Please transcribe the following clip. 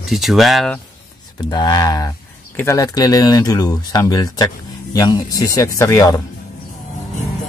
Dijual. Sebentar, kita lihat keliling dulu sambil cek yang sisi eksterior.